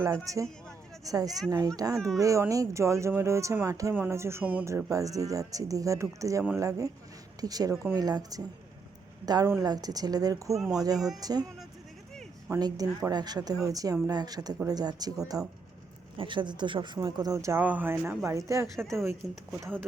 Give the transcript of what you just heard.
লাগছে সাইড সিনারিটা। দূরে অনেক জল জমে রয়েছে মাঠে, মনে হচ্ছে সমুদ্রের পাশ দিয়ে যাচ্ছি। দীঘা ঢুকতে যেমন লাগে ঠিক সেরকমই লাগছে। দারুণ লাগছে, ছেলেদের খুব মজা হচ্ছে। অনেক দিন পর একসাথে হয়েছি আমরা, একসাথে করে যাচ্ছি কোথাও। একসাথে তো সবসময় কোথাও যাওয়া হয় না, বাড়িতে একসাথে হই কিন্তু কোথাও।